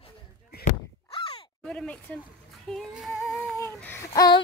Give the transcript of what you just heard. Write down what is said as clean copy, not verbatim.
I'm gonna make some.